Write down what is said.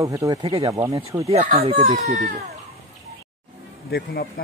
ভেতরে থেকে যাব। আমি আজকে ওইটাই আপনাদেরকে দেখিয়ে দিব। দেখুন আপনার।